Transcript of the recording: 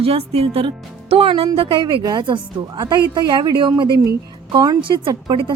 असतील तर तो आनंद काही वेगळाच असतो. आता इथं या व्हिडिओमध्ये मी कॉर्नचे चटपटीत.